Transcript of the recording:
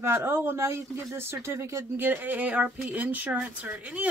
About, oh, well, now you can get this certificate and get AARP insurance or any